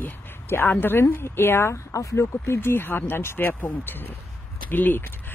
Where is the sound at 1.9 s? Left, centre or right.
Left.